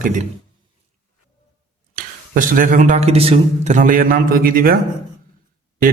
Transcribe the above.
আঁকি দিম। জাষ্ট ৰেখাখণ্ড আঁকি দিছোঁ, তেনেহ'লে ইয়াৰ নামটো কি দিবা?